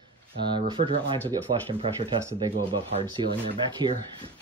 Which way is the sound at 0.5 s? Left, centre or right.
Centre.